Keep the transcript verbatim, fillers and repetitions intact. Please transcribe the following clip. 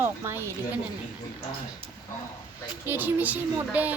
ออกมาอีกนี่ก็เนี่ย ดีที่ไม่ใช่มดแดง.